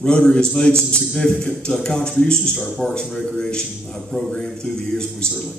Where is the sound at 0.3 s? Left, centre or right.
Centre.